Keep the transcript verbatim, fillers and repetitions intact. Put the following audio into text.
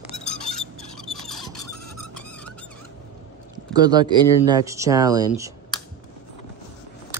Good luck in your next challenge.